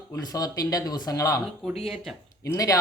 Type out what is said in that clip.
ഉത്സവത്തിന്റെ ദിവസങ്ങളാണ്. കൊടിയേറ്റം. ഇന്ന്.